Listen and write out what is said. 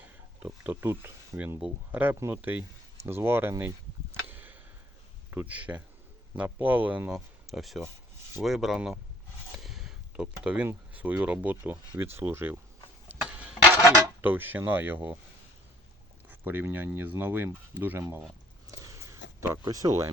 Тобто тут він був репнутий, зварений. Тут ще наплавлено, ось вибрано. Тобто він свою роботу відслужив. І товщина його в порівнянні з новим дуже мала. Так, ось.